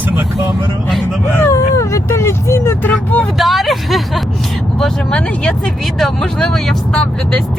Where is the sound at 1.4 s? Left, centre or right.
Left.